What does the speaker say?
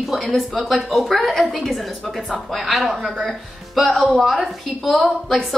People in this book, like Oprah, I think is in this book at some point, I don't remember, but a lot of people, like